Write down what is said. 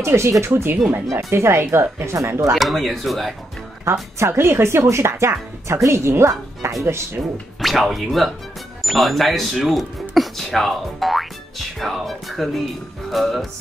这个是一个初级入门的，接下来一个要上难度了。别那么严肃，来。好，巧克力和西红柿打架，巧克力赢了，打一个食物。巧赢了，哦，加一个食物，巧克力和。